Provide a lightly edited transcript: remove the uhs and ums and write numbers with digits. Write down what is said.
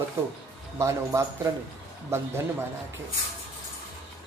તો માનવ માત્રને બંધનમાં નાખે.